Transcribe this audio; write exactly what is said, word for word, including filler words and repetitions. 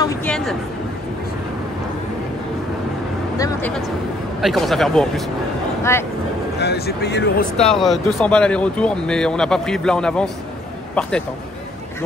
Un week-end. Donne mon téléphone, s'il vous plaît. Ah, il commence à faire beau en plus. Ouais. Euh, J'ai payé l'Eurostar euh, deux cents balles aller-retour, mais on n'a pas pris blanc en avance par tête. Hein.